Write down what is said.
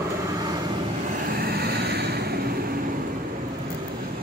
(no speech)